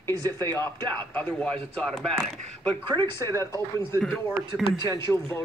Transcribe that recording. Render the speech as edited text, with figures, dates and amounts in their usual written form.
Is if they opt out. Otherwise, it's automatic. But critics say that opens the door to potential voter.